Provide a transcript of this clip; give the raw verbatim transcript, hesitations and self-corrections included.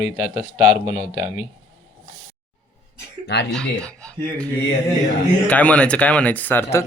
इथे आता स्टार बनवतोय आम्ही. Are you there? काय म्हणायचं, काय म्हणायचं सार्थक?